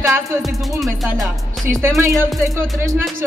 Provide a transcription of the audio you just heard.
Ahaztu ez ditugun bezala, sistema iraultzeko tresnak.